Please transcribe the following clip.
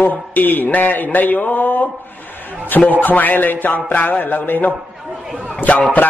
អ៊ីណែអ៊ីណីអូឈ្មោះខ្មែរលែងចង់ប្រើហើយឥឡូវនេះនោះចង់ប្រើ។